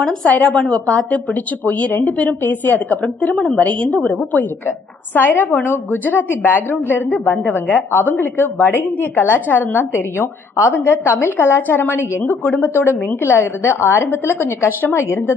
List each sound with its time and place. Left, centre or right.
0.0 s a woman's voice: centre; by 12.2 s left
12.2 s a woman's voice: left
14.9 s a woman's voice: left